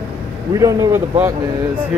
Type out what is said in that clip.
We don't know where the button is.